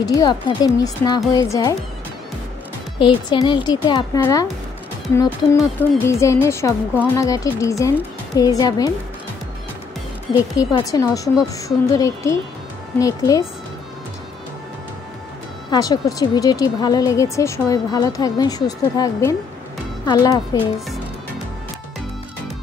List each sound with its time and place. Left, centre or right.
0.0 s speech: centre
3.0 s speech: centre
10.5 s speech: centre
15.7 s speech: centre